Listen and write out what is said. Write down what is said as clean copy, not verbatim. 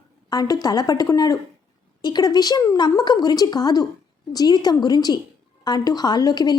అంటూ తల పట్టుకున్నాడు. ఇక్కడ విషయం నమ్మకం గురించి కాదు, జీవితం గురించి అంటూ హాల్లోకి వెళ్ళి.